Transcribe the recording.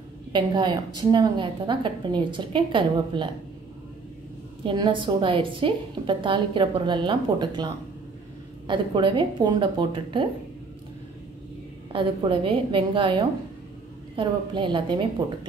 வெங்காயம், சின்ன வெங்காயத்தை தான் கட் பண்ணி வச்சுருக்கேன். கருவேப்பிலை. எண்ணெய் சூடாயிருச்சு. இப்போ தாளிக்கிற பொருளெல்லாம் போட்டுக்கலாம். அது கூடவே பூண்டை போட்டுட்டு அது கூடவே வெங்காயம், கருவேப்பிலை எல்லாத்தையுமே போட்டுக்கலாம்.